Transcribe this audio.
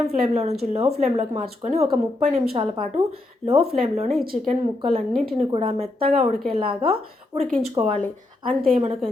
ఫ్లేమ్లో నుంచి లో ఫ్లేమ్లోకి మార్చుకొని ఒక 30 నిమిషాల పాటు లో ఫ్లేమ్లోనే ఈ చికెన్ ముక్కలన్నింటిని కూడా మెత్తగా ఉడికేలాగా ఉడికించుకోవాలి. అంతే, మనకు.